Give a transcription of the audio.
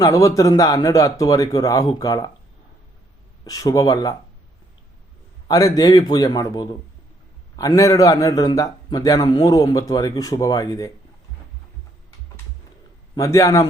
40ರಿಂದ 12:10ವರೆಗೂ ರಾಹುಕಾಲ ಶುಭವಲ್ಲ. ಆದರೆ ದೇವಿ ಪೂಜೆ ಮಾಡ್ಬೋದು. 12:12ರಿಂದ ಮಧ್ಯಾಹ್ನ 3:09ವರೆಗೂ ಶುಭವಾಗಿದೆ. ಮಧ್ಯಾಹ್ನ.